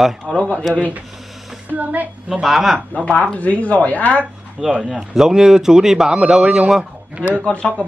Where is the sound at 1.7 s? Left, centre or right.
Right.